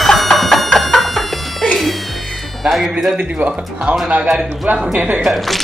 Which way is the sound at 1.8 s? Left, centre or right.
Centre.